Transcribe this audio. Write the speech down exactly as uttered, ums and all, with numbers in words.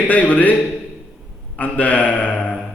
இவர் அந்த.